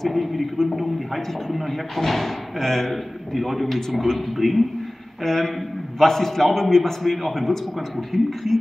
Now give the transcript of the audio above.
Irgendwie die Gründung, die Hightech-Gründer herkommen, die Leute irgendwie zum Gründen bringen. Was ich glaube, was wir auch in Würzburg ganz gut hinkriegen,